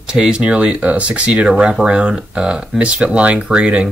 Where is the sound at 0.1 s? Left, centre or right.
Centre.